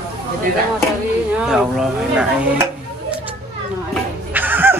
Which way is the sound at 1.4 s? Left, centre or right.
Centre.